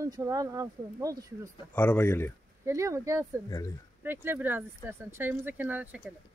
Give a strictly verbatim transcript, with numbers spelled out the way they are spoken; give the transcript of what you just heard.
Çolağın altı. Ne oldu şurası? Araba geliyor. Geliyor mu? Gelsin. Geliyor. Bekle biraz istersen. Çayımızı kenara çekelim.